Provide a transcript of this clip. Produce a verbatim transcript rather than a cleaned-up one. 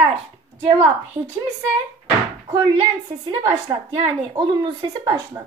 Eğer cevap hekim ise call sesini başlat. Yani olumlu sesi başlat.